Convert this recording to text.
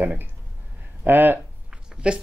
This